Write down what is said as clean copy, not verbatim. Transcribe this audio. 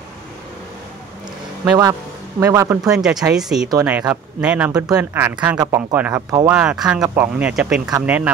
ไม่ว่าเพื่อนๆจะใช้สีตัวไหนครับแนะนำเพื่อนๆอ่านข้างกระป๋องก่อนนะครับเพราะว่าข้างกระป๋องเนี่ยจะเป็นคำแนะน